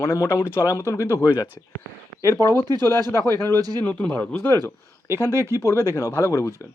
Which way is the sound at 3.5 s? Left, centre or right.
Right.